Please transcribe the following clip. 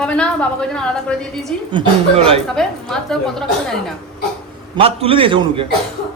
খাবে না, বাবাকে ওই জন্য আলাদা করে দিয়ে দিয়েছি। খাবে মাছ তো কতটা খাবে জানি না। মাছ তুলে দিয়েছে অনুকে।